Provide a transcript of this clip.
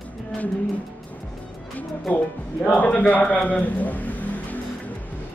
Ano to? Yeah. Bakit nag-aalaga nito?